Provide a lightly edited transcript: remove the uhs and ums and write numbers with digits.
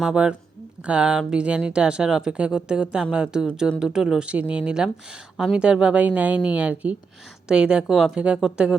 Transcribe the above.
আবার বিরিয়ানিটা আসার অপেক্ষা করতে করতে আমরা দুজন দুটো লস্যি নিয়ে নিলাম। আমি তার বাবাই নেয়নি আর কি। তো এই দেখো অপেক্ষা করতে করতে।